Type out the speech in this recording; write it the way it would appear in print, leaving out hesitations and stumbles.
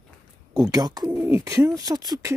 こう逆に検察系。